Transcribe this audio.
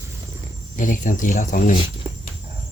ได้เลขเซียมซีแล้ว21